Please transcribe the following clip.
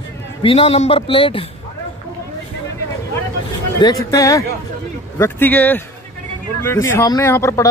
बिना number plate देख सकते हैं व्यक्ति के सामने यहाँ पर पड़ा।